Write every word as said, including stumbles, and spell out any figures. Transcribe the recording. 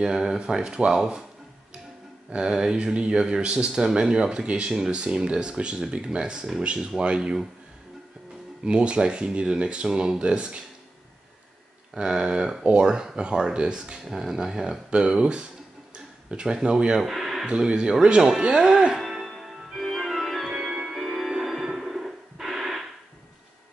uh, five twelve. Uh, usually you have your system and your application in the same disk, which is a big mess, and which is why you most likely need an external disk uh, or a hard disk, and I have both. But right now we are dealing with the original. Yeah!